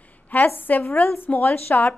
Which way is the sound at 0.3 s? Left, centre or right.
Left.